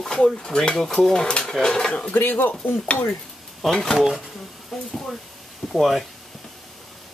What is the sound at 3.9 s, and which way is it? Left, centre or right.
Speech, centre.